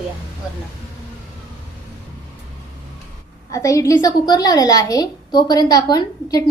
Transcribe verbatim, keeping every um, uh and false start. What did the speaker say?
वरनं. आता इडलीचा कुकर लावलेला आहे, तोपर्यंत आपण चटणी.